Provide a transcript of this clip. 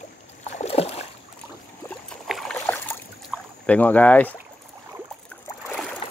Tengok guys.